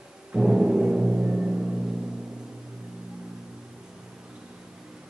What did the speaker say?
(no speech)